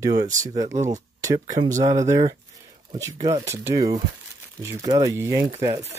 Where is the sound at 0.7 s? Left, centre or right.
Right.